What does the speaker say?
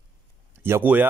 Yakuwa.